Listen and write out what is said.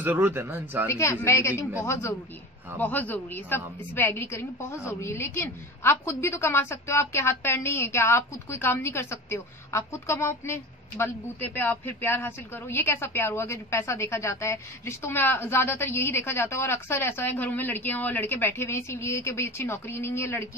जरूरत है ना इंसान। देखिए, मैं कहती हूँ बहुत जरूरी है, बहुत जरूरी है, सब इस पे एग्री करेंगे, बहुत जरूरी है। लेकिन आप खुद भी तो कमा सकते हो, आपके हाथ पैर नहीं है क्या? आप खुद कोई काम नहीं कर सकते हो? आप खुद कमाओ अपने बलबूते पे, आप फिर प्यार हासिल करो। ये कैसा प्यार हुआ कि पैसा देखा जाता है रिश्तों में? ज्यादातर यही देखा जाता है और अक्सर ऐसा है, घरों में लड़कियां और लड़के बैठे हुए हैं इसीलिए कि भाई अच्छी नौकरी नहीं है लड़की।